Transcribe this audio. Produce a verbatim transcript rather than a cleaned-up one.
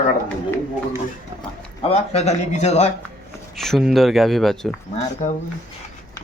আবার শয়তানি পিছে হয়। সুন্দর গাভী বাছুর। মার খাবো।